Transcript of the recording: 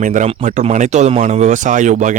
இயந்திரம் மற்றும் அனைத்து விதமான விவசாய உபகரண.